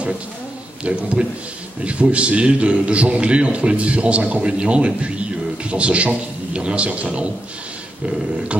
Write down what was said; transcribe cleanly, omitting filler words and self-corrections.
En fait. Vous avez compris? Il faut essayer de jongler entre les différents inconvénients, et puis tout en sachant qu'il y en a un certain nombre. Quand